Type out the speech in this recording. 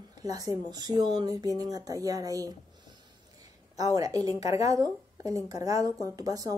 Las emociones vienen a tallar ahí. Ahora, el encargado, cuando tú vas a